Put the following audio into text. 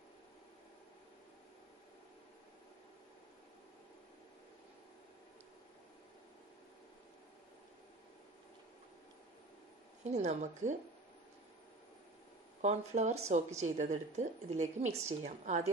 ഇനി നമുക്ക് cornflour soak ചെയ്തതെടുത്ത് ഇതിലേക്ക് മിക്സ് ചെയ്യാം. ആദ്യം.